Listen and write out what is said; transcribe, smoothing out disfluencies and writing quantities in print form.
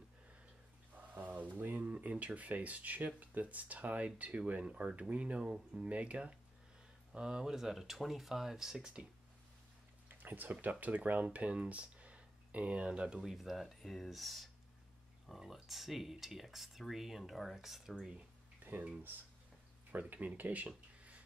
LIN interface chip that's tied to an Arduino Mega. What is that, a 2560? It's hooked up to the ground pins, and I believe that is, let's see, TX3 and RX3 pins for the communication.